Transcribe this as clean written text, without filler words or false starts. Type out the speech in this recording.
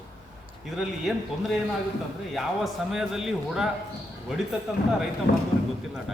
ಇದರಲ್ಲಿ ಏನು ತೊಂದರೆ ಏನಾಗುತ್ತೆ ಅಂದರೆ, ಯಾವ ಸಮಯದಲ್ಲಿ ಹುಳ ಹೊಡಿತತ್ತಂತ ರೈತ ಬಾಂಧವರಿಗೆ ಗೊತ್ತಿಲ್ಲ.